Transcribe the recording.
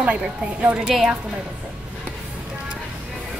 My birthday. No, the day after my birthday.